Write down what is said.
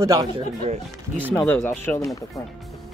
The doctor. Great. You smell those. I'll show them at the front.